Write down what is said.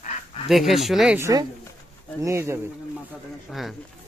দেখে শুনে এসে নিয়ে যাবে। মাথা দেখেন। হ্যাঁ।